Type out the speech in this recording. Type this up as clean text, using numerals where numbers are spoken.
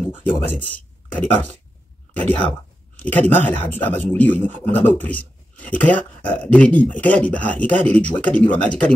ya wapva ze ntsi. Kade ardhi, kade hawa. Ika nde mahala ha mazungulio inu, wangamba tourisme. Ikaya ndele dima, ikaya nde bahari, ikaya ndele djuwa, ikaya nde miro ya madji, ikaya nde